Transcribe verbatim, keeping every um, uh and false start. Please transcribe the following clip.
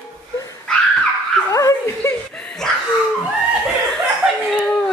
Ay.